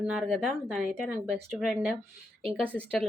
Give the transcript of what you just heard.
ఉన్నారు కదా, తనైతే నాకు బెస్ట్ ఫ్రెండ్, ఇంకా సిస్టర్.